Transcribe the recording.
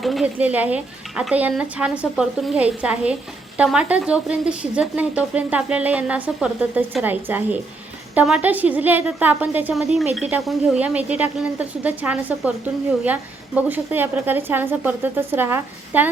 घेतलेले आहे. आता यांना छान असं परतून घ्यायचं आहे. टमाटर जोपर्यंत शिजत नाही तोपर्यंत आपल्याला यांना असं परततच राहायचं आहे. टमाटर शिजले आहेत, आता आपण त्याच्यामध्ये मेथी टाकून घेऊया. मेथी टाकल्यानंतर सुद्धा छान असं परतून घेऊया. बघू शकता, या प्रकारे छान असं परततच राहा. त्यानंतर.